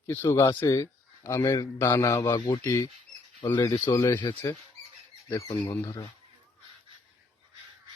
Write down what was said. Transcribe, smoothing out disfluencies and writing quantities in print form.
কিছু গাছে আমের দানা বা গুটি অলরেডি চলে এসেছে। দেখুন বন্ধুরা।